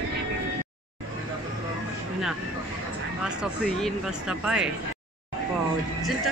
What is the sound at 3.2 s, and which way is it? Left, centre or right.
Speech, centre.